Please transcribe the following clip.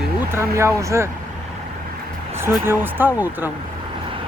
Утром я уже сегодня устал утром.